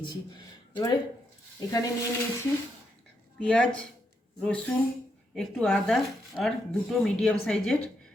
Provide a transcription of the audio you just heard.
এবারে এখানে নিয়ে নিয়েছি পেঁয়াজ, রসুন, একটু আদা আর দুটো মিডিয়াম সাইজের।